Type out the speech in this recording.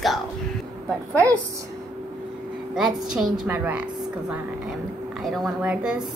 Go. But first, let's change my dress because I don't want to wear this.